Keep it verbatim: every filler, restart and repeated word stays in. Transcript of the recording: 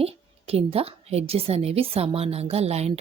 కింద ఎడ్జెస్ అనేవి సమానంగా లైన్.